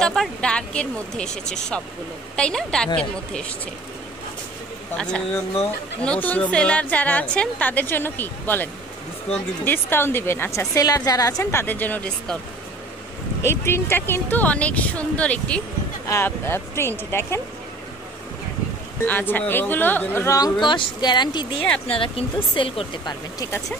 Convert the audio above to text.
আবার ডার্কের মধ্যে এসেছে সবগুলো, তাই না? ডার্কের মধ্যে এসেছে। আচ্ছা, নতুন সেলার যারা আছেন তাদের জন্য কি বলেন? ডিসকাউন্ট দিবেন। আচ্ছা, সেলার যারা আছেন তাদের জন্য ডিসকাউন্ট। এই প্রিন্টটা কিন্তু অনেক সুন্দর একটি প্রিন্ট, দেখেন। আচ্ছা, এগুলো রং কস গ্যারান্টি দিয়ে আপনারা কিন্তু সেল করতে পারবেন, ঠিক আছে।